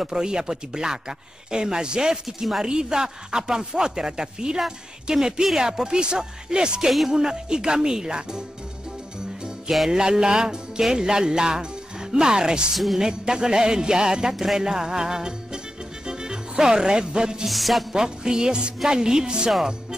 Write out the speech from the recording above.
Το πρωί από την πλάκα, εμαζεύτηκε η Μαρίδα απαμφότερα τα φύλλα και με πήρε από πίσω λες και ήμουνα η Γκαμίλα. Και λαλά και λαλά, μ' αρέσουνε τα γλέντια τα τρελά. Χορεύω τις απόκριες καλύψω.